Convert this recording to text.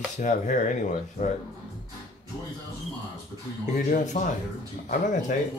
You should have hair anyways, right? 20,000 miles between You're doing fine. I'm not gonna take it.